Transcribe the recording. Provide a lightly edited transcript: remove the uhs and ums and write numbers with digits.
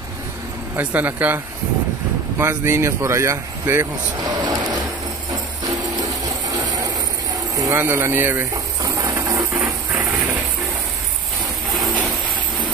Ahí están acá más niños por allá, lejos, jugando en la nieve.